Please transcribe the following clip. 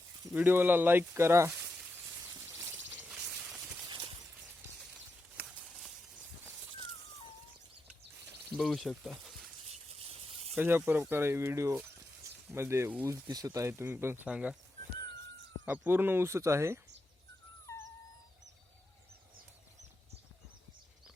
व्हिडिओला लाईक करा. बघू शकता कशा प्रकारे व्हिडिओ मध्ये ऊस दिसत आहे, तुम्ही पण सांगा. हा पूर्ण ऊसच आहे.